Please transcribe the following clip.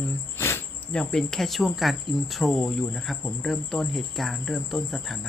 ยังเป็นแค่ช่วงการ intro อยู่นะครับผมเริ่มต้นเหตุการณ์เริ่มต้นสถาน